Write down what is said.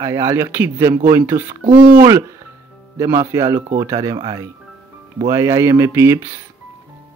Eye. All your kids them going to school, them have to look out of them eye. Boy, you hear me, peeps?